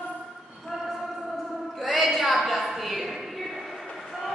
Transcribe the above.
Good job, Dusty.